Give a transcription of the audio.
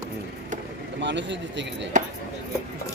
माणूसच दिसते की ते.